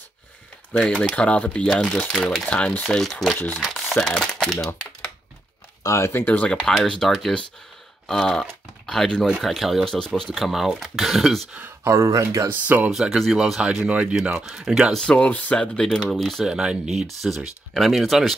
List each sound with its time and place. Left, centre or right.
0.7 s speech: centre
5.9 s speech: left
6.2 s speech: centre
6.7 s speech: centre
10.3 s speech: centre
11.8 s speech: right
12.4 s speech: right
12.9 s speech: centre
15.0 s speech: centre
16.4 s speech: centre